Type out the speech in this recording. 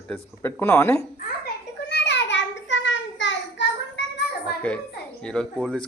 పెట్టుకున్నావా అని? పెట్టుకున్నాడు డాడీ, అందుకని అంత అల్కగా ఉంటది కదా, ఓకే, ఈరోజు పూలు.